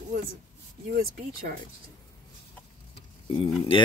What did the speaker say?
Was USB charged. Yeah.